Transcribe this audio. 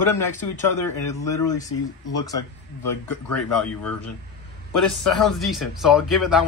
Put them next to each other and it literally looks like the Great Value version. But it sounds decent, so I'll give it that one.